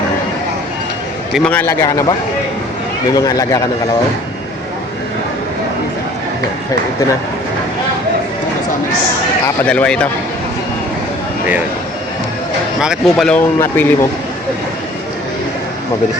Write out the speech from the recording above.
May mga alaga ka na ba? May mga alaga ka ng kalabaw? Ito na. Ah, padalawa ito. Ayan. Bakit bupalo ang napili mo? Mabilis.